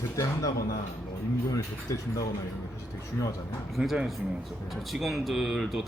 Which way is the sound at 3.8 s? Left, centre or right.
Centre.